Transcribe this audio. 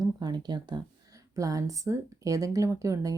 കാണിക്കാത്ത പ്ലാന്റ്സ് ഏതെങ്കിലുമൊക്കെ ഉണ്ടെങ്കിൽ.